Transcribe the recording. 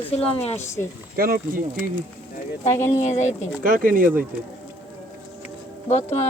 ছিল, আমি আসছি। কেন, কি কি? তাকে নিয়ে যাইতে। কাকে নিয়ে যাইতে? বর্তমান।